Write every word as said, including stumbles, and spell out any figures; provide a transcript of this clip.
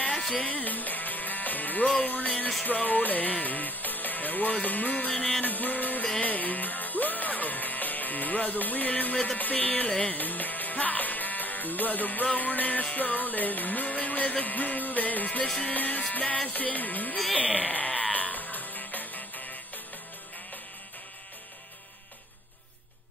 Splashing, a rolling and a strolling. There was a moving and a grooving. Woo! It was a wheeling with a feeling. Ha! It was a rolling and a strolling, moving with a grooving, splishing and splashing. Yeah!